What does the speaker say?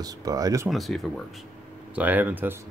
But I just want to see if it works. So I haven't tested.